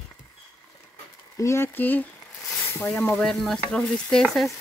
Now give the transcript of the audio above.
Y aquí voy a mover nuestros bisteces.